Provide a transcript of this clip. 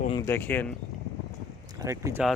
এবং দেখেন আরেকটি জাহাজ।